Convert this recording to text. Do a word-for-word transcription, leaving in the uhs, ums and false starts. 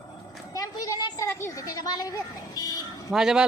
Tempo इथं नाही truck होते, त्याच्या बाला बी भेट नाही. माझ्या बाला.